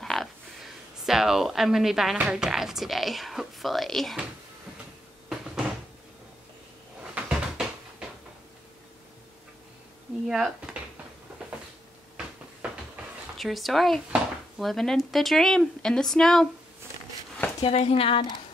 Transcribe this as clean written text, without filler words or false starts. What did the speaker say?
Have. So I'm going to be buying a hard drive today, hopefully. Yep. True story. Living in the dream in the snow. Do you have anything to add?